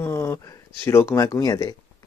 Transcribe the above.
白熊くんやで。